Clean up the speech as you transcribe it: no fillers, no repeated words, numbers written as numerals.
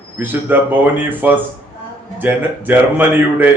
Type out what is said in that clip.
വിശുദ്ധ ബോനിഫസ് ജർമ്മനിയുടെ